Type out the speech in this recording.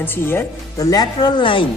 See here the lateral line.